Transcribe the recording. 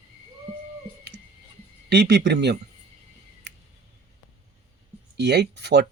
TP premium 840.